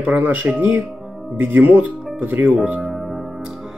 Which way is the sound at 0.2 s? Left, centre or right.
Right.